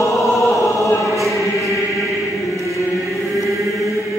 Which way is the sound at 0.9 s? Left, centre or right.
Left.